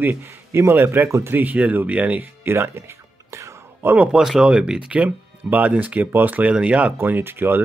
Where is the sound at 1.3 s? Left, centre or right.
Right.